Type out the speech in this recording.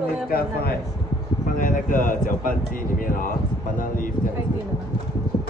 Leaf 放在那个搅拌机里面啊，pandan leaf 这样子。开电了吗？